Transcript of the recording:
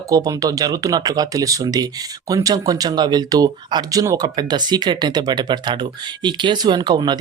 కోపంతో జరుగుతున్నట్లుగా తెలుస్తుంది. కొంచెం కొంచెంగా వెళ్తూ అర్జున్ ఒక పెద్ద సీక్రెట్ అయితే బయట పెడతాడు. ఈ కేసు వెనుక ఉన్నది.